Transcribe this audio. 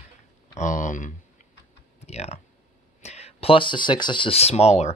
Yeah. Plus the 6S is smaller.